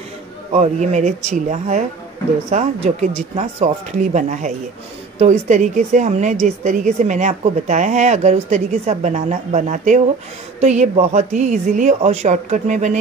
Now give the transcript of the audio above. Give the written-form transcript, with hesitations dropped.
और ये मेरे चीला है डोसा, जो कि जितना सॉफ्टली बना है ये। तो इस तरीके से हमने जिस तरीके से मैंने आपको बताया है, अगर उस तरीके से आप बनाते हो तो ये बहुत ही इजीली और शॉर्टकट में बने।